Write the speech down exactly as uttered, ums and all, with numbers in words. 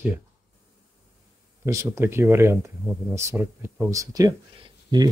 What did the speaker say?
То есть вот такие варианты. Вот у нас сорок пять по высоте и